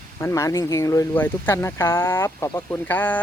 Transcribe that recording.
มันหมานเฮงๆรวยๆทุกท่านนะครับ ขอบพระคุณครับ